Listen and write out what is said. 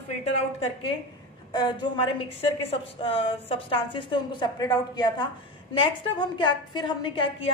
Filter out करके जो हमारे मिक्सचर के सब्सटेंसेस थे उनको सेपरेट आउट किया था। नेक्स्ट अब हम क्या, फिर हमने क्या किया?